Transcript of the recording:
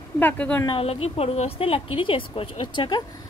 బక్కగా ఉన్న వాళ్ళకి పొడుగు వస్తే లక్కీది చేసుకోవచ్చు. వచ్చాక.